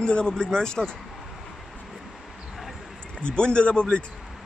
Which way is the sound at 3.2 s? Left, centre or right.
Centre.